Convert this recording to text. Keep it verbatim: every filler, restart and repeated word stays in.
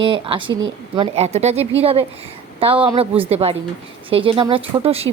আসিনি, মানে এতটা যে ভিড় হবে তাও আমরা বুঝতে পারিনি। সেই জন্য আমরা ছোটো শিব।